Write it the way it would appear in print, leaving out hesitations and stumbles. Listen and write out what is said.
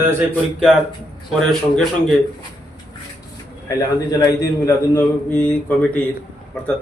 সেই পরীক্ষার পরে সঙ্গে সঙ্গে হাইলাকান্দি জেলা ঈদ মিলাদুন্নবী কমিটির অর্থাৎ।